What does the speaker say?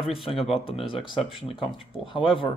Everything about them is exceptionally comfortable. However,